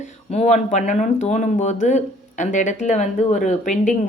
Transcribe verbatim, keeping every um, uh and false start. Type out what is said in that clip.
Move on பண்ணணும்னு தோணும்போது அந்த இடத்துல வந்து ஒரு பெண்டிங்.